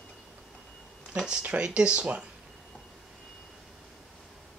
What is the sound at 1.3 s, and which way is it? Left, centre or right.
Speech, right.